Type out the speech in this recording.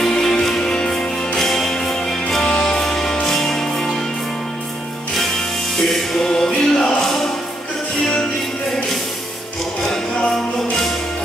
Ka thil ti thei.